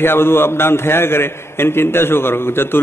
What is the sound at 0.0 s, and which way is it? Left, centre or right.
A man's voice, left.